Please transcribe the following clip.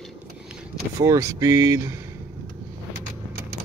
The 4-speed.